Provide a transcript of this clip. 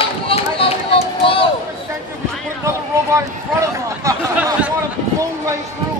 Whoa, whoa, whoa, whoa! Center, we should put another robot in front of them. I want to blow right through.